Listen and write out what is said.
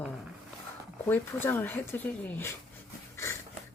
고이 포장을 해드리리.